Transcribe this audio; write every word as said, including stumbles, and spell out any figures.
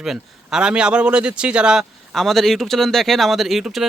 আর আমি আবার বলে দিচ্ছি, যারা আমাদের ইউটিউব চ্যানেল দেখেন, আমাদের ইউটিউব চ্যানেল।